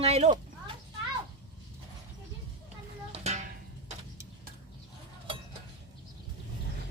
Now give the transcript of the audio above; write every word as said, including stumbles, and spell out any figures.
ไงลูก